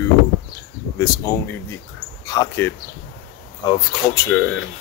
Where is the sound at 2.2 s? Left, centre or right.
Centre.